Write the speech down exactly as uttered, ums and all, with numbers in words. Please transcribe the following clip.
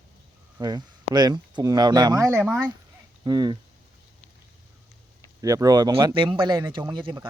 เออเล่นฟุ้งนาวน้ แหล่ไม้แหล่ไม้ ำอืมเรียบร้อยบางวัน เต็มไปเลยในจงมังเยสิมก